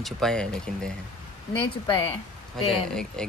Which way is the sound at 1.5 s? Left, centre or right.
Centre.